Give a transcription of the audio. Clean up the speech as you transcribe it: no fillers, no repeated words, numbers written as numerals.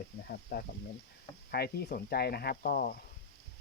นะครับใต้คอมเมนต์ใครที่สนใจนะครับก็